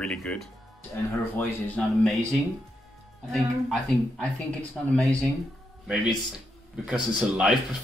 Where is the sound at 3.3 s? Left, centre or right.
Centre.